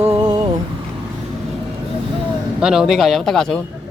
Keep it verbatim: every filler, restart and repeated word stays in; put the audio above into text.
Ano, di kaya? Matagaso?